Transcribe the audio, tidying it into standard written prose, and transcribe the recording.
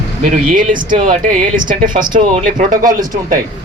మీరు ఏ లిస్ట్ అంటే first only protocol list ఉంటాయి.